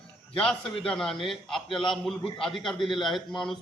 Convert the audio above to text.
ज्या संविधानाने आपल्याला मूलभूत अधिकार दिलेले आहेत, माणूस.